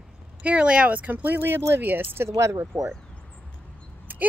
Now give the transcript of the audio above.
Apparently I was completely oblivious to the weather report.